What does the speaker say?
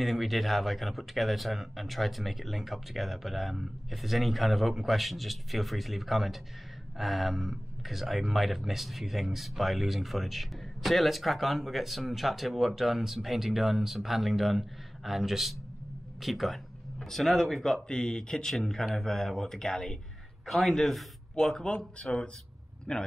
Anything we did have, I kind of put together and tried to make it link up together. But if there's any kind of open questions, just feel free to leave a comment, because I might have missed a few things by losing footage. So yeah, let's crack on. We'll get some chart table work done, some painting done, some paneling done, and just keep going. So now that we've got the kitchen kind of, well, the galley, kind of workable, so it's, you know,